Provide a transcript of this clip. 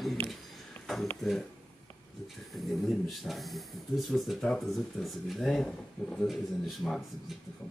זאגט ער, איך בין געבליבן שטיין, זאגט ער, דאס וואס דער טאטע זאגט אז עס איז געווען, זאגט ער, איז ער נישט מגזם, זאגט ער, איך האב.